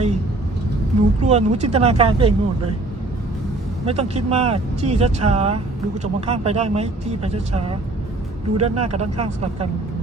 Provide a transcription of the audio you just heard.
หนูกลัวหนูจินตนาการไปเองหมดเลย ไม่ต้องคิดมาก จี้ช้าๆ ดูกระจกมองข้างไปได้ไหมจี้ไปช้าๆ ดูด้านหน้ากับด้านข้างสลับกัน